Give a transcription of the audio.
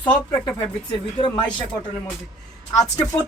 Soft একটা ফ্যাব্রিক্সের ভিতরে মাইশা কটনের মধ্যে আজকে।